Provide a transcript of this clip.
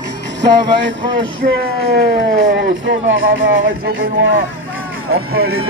Ça va être chaud. Thomas Ravard, Enzo Benoît, entre les deux.